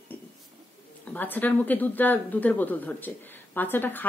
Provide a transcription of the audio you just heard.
বাচ্চাটার মুখে দুধের বোতল ধরছে, বাচ্চাটা।